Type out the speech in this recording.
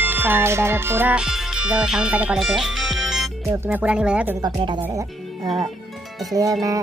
का इधर पूरा जो साउंड का जो क्वालिटी है, क्योंकि मैं पूरा नहीं बजा क्योंकि कॉपीराइट आ जाएगा इधर, इसलिए मैं।